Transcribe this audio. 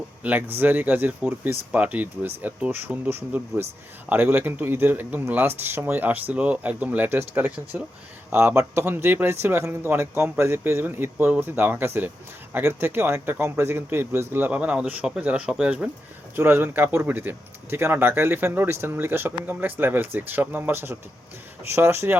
Luxury কাজের four piece party dress, এত সুন্দর সুন্দর ড্রেস। আর এগুলো কিন্তু ঈদের একদম লাস্ট সময় আসছিল, একদম লেটেস্ট কালেকশন ছিল। বাট তখন যেই প্রাইস ছিল, এখন কিন্তু অনেক কম প্রাইসে পেয়ে যাবেন। ঈদ পরবর্তী ধামাকা সেলে আগের থেকে অনেকটা কম প্রাইসে কিন্তু এই ড্রেসগুলো পাবেন আমাদের শপে। যারা শপে আসবেন, চলে আসবেন কাপড় বিডিতে। ঠিকানা Dhaka elephant road, eastern Mallika shopping complex, level 6, shop number 67। সরাসরি।